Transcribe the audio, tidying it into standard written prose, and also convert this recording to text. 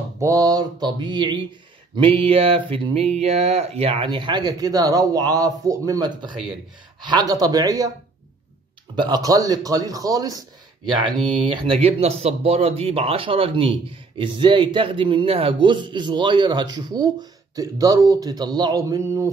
صبار طبيعي 100%، يعني حاجة كده روعة فوق مما تتخيلي، حاجة طبيعية بأقل قليل خالص. يعني إحنا جبنا الصبارة دي ب10 جنيه، إزاي تاخدي منها جزء صغير هتشوفوه تقدروا تطلعوا منه.